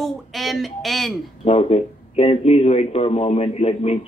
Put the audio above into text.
U-M-N. Okay. Can you please wait for a moment? Let me